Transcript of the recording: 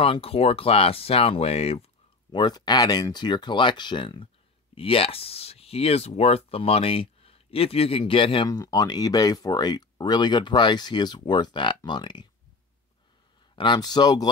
Core Class Soundwave worth adding to your collection? Yes, he is worth the money. If you can get him on eBay for a really good price, he is worth that money. And I'm so glad.